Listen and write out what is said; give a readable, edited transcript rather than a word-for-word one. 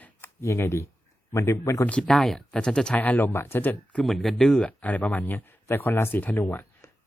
ยังไงดี มันเป็นคนคิดได้อะแต่ฉันจะใช้อารมณ์อะฉันจะคือเหมือนกับดื้ออะไรประมาณนี้แต่คนราศีธนูอะ